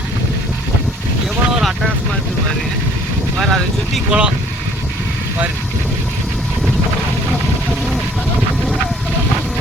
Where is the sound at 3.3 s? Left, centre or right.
Centre.